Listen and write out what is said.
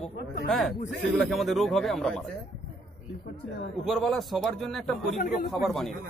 হ্যাঁ, সেগুলোকে আমাদের রোগ হবে, আমরা মারা যাব। উপরওয়ালা সবার জন্য একটা পরিপূরক খাবার বানিয়ে।